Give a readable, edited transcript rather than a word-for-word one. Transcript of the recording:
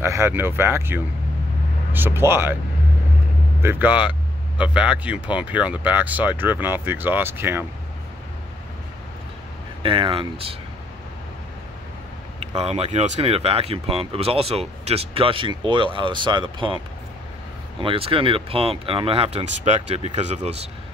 I had no vacuum supply. They've got a vacuum pump here on the back side driven off the exhaust cam. And I'm like, you know, it's gonna need a vacuum pump. It was also just gushing oil out of the side of the pump. I'm like, it's gonna need a pump, and I'm gonna have to inspect it because of those.